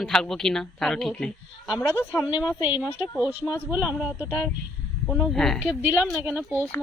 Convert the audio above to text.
থাকবো কি না তারও ঠিক নেই। আমরা তো সামনে মাসে, এই মাসটা পৌষ মাস বলে আমরা অতটা কোনো গুরুক্ষেপ দিলাম না, কেন পৌষ।